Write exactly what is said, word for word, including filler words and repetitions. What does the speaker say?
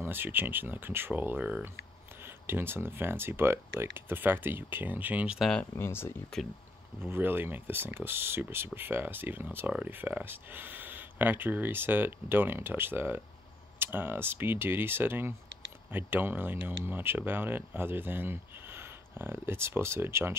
Unless you're changing the controller, doing something fancy. But like the fact that you can change that means that you could really make this thing go super, super fast, even though it's already fast. Factory reset, don't even touch that. Uh, speed duty setting, I don't really know much about it other than uh, it's supposed to adjust.